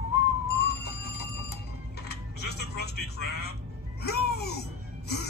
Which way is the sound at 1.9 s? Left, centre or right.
Left.